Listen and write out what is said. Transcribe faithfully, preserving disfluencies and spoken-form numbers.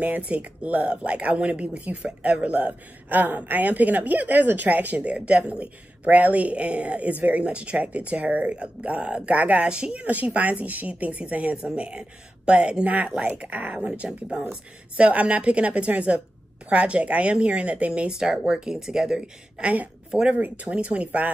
Romantic love, like I want to be with you forever love. Um, I am picking up, yeah, there's attraction there, definitely. Bradley uh, is very much attracted to her. Uh, Gaga, she, you know, she finds he, she thinks he's a handsome man, but not like, I want to jump your bones. So I'm not picking up in terms of project. I am hearing that they may start working together. I, for whatever, twenty twenty-five.